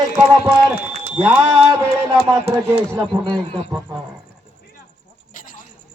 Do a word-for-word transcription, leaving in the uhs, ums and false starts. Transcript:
वापर. या वेळेला मात्र जयेशला पुन्हा एकदा पकड.